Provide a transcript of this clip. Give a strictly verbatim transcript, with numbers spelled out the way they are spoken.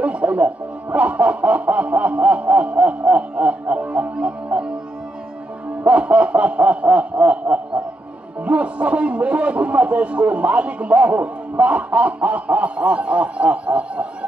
छैन। यो सबै मेरो अधीनमा छ, यसको मालिक म हो।